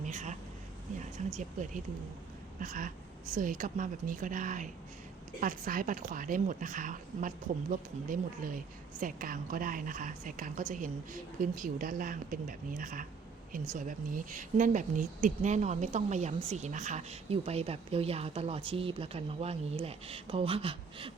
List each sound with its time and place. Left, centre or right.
0.0 s a woman's voice: right